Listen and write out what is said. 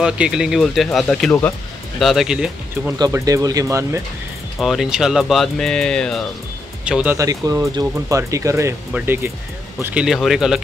Cake लेंगे बोलते हैं आधा किलो का दादा के लिए, जब उनका बर्थडे बोल के मान में। और इंशाल्लाह बाद में 14 तारीख को जो अपन पार्टी कर रहे हैं बर्थडे के, उसके लिए और एक अलग।